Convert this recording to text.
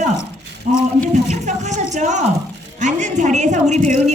이제 다 착석하셨죠? 앉은 자리에서 우리 배우님.